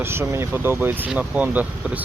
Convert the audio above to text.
Що мені подобається на Хондах при